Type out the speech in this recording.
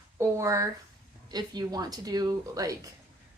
Or if you want to do like